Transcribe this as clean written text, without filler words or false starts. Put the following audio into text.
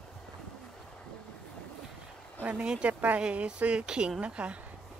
วันนี้จะไปซื้อขิงนะคะ